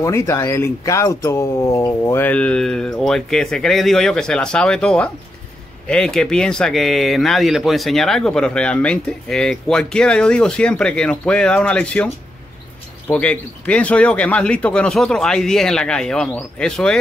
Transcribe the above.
Bonita, el incauto o el que se cree, digo yo, que se la sabe toda, es el que piensa que nadie le puede enseñar algo, pero realmente cualquiera, yo digo siempre que nos puede dar una lección, porque pienso yo que más listo que nosotros hay 10 en la calle, vamos, eso es.